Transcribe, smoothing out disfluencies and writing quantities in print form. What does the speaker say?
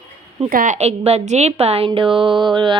ఇంకా egg bajji and.